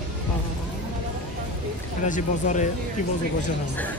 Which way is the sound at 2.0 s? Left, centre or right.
Left.